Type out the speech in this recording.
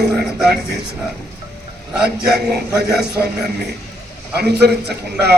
ఎవరైనా దాడి చేసినా రాజ్యాంగం ప్రజాస్వామ్యాన్ని అనుసరించకుండా.